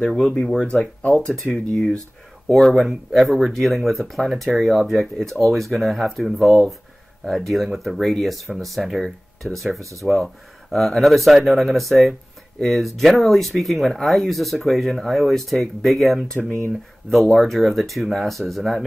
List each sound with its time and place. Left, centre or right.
0.0 s speech: centre
0.7 s speech: left
1.2 s speech: centre
9.8 s speech: right
10.1 s speech: centre